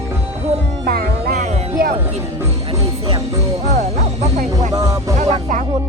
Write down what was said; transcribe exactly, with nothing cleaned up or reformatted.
หุ่นบางล่างเที่ยว กินอันนี้แซ่บอยู่ เออเราก็บ่ค่อยอ้วน บ่บ่ เรารักษาหุ่น